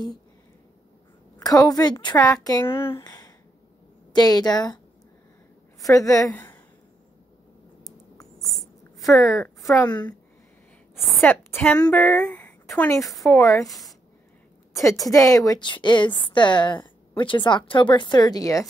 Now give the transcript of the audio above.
COVID tracking data from September 24th to today, which is October 30th.